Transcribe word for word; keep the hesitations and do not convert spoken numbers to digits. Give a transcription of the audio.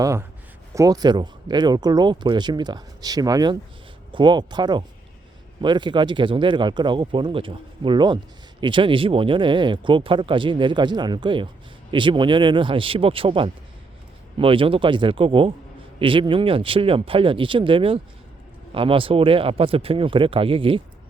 구억대로 내려올 걸로 보여집니다. 심하면 구억, 팔억 뭐 이렇게까지 계속 내려갈 거라고 보는 거죠. 물론 이천이십오 년에 구억, 팔억까지 내려가진 않을 거예요. 이십오 년에는 한 십억 초반 뭐 이 정도까지 될 거고, 이십육 년, 칠 년, 팔 년 이쯤 되면 아마 서울의 아파트 평균 거래 가격이